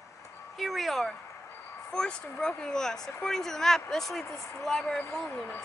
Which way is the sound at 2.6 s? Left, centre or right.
Centre.